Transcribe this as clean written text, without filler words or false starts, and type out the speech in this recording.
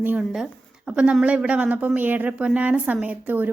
നന്ദിയുണ്ട്. അപ്പം നമ്മൾ ഇവിടെ വന്നപ്പം ഏഴര പൊന്നാന സമയത്ത് ഒരു